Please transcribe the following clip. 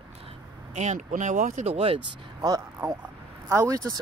And when I walk through the woods, I always just